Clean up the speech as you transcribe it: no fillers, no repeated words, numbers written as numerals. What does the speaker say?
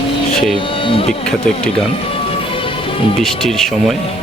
সেই বিখ্যাত একটি গান, বৃষ্টির সময়।